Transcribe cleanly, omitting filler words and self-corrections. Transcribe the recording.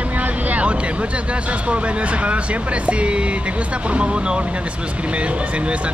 Terminar el video. Ok, muchas gracias por ver nuestro canal siempre. Si te gusta, por favor, no olviden de suscribirse en nuestro